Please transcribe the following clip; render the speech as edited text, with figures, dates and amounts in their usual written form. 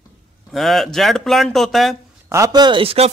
Jade plant होता है। आप इसका।